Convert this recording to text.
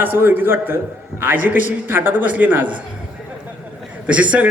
असं ओळखीच वाटतं, आजी कशी थाटात बसली ना आज, तशी सगळे.